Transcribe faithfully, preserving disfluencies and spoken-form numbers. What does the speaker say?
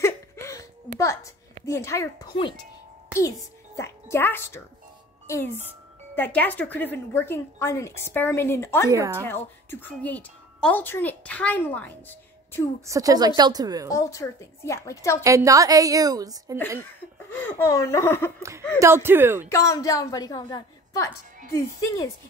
But the entire point is that Gaster is... that Gaster could have been working on an experiment in Undertale yeah. to create alternate timelines to such as like Deltarune. Alter things. Yeah, like Deltarune. And not A Us. And, and oh no. Deltarune. Calm down, buddy, calm down. But the thing is,